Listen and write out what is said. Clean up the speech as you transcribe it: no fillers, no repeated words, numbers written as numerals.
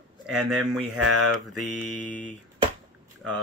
And then we have the